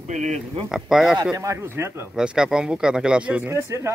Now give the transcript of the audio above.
Beleza, viu? Rapaz, eu acho que tem mais 200, vai escapar um bocado naquele açude, né?